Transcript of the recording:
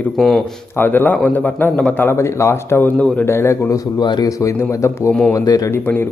இருக்கும். அதெல்லாம் வந்து பார்த்தீங்கன்னா நம்ம தளபதி லாஸ்ட்டாக வந்து ஒரு டைலாக் ஒன்று சொல்லுவார். ஸோ இந்த மாதிரி தான் ப்ரோமோ வந்து ரெடி பண்ணியிருக்கோம்.